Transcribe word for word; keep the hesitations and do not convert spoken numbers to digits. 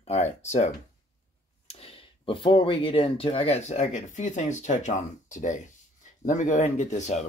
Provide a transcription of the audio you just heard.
All right, so before we get into, I got I got a few things to touch on today. Let me go ahead and get this out of the